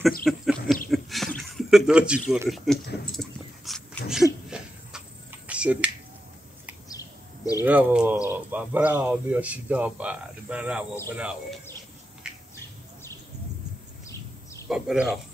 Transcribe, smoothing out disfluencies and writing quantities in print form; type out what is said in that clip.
Dođi pored. Sedi. Bravo, pa bravo, bio si dobar, bravo, bravo. Pa bravo.